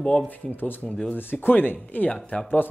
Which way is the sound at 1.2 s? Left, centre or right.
Left.